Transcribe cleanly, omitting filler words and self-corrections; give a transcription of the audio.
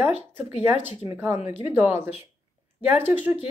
Tıpkı yer çekimi kanunu gibi doğaldır. Gerçek şu ki